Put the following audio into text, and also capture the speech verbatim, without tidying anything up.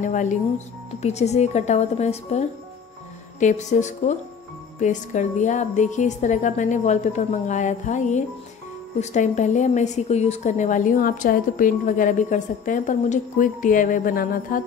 वाली हूँ। तो पीछे से ये कटा हुआ तो मैं इस पर टेप से उसको पेस्ट कर दिया। अब देखिए इस तरह का मैंने वॉलपेपर मंगाया था ये कुछ टाइम पहले, अब मैं इसी को यूज़ करने वाली हूँ। आप चाहे तो पेंट वगैरह भी कर सकते हैं, पर मुझे quick D I Y बनाना था।